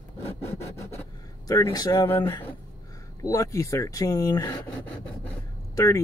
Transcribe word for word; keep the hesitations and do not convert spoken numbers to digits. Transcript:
thirty-seven, lucky thirteen, thirty.